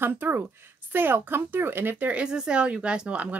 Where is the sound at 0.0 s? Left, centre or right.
Right.